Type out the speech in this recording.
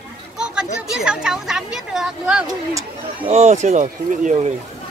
Cô còn chưa biết sao cháu dám biết được, đúng không? Ơ, chết rồi, không biết yêu thì.